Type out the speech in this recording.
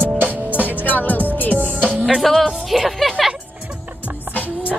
It's got a little skippy. There's a little skip.